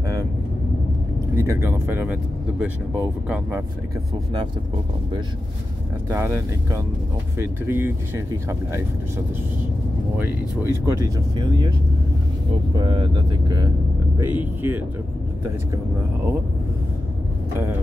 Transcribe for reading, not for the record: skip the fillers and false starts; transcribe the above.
Niet dat ik dan nog verder met de bus naar boven kan, maar ik heb voor vanavond heb ik ook al een bus naar Tallinn. Ik kan ongeveer 3 uurtjes in Riga blijven, dus dat is mooi. Iets korter iets dan Vilnius. Ik hoop dat ik een beetje de tijd kan houden.